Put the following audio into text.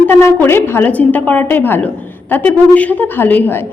চিন্তা না করে ভালো চিন্তা করাটাই ভালো, তাতে ভবিষ্যতে ভালোই হয়।